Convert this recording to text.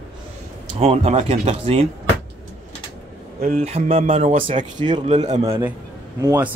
هون أماكن تخزين. الحمام ما واسع كثير للأمانة، مو واسع.